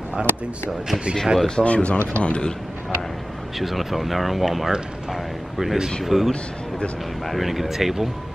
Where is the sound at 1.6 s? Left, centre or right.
Left.